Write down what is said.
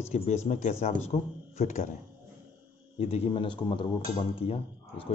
इसके बेस में कैसे आप इसको फिट करें। ये देखिए मैंने इसको मदरबोर्ड को बंद किया, इसको।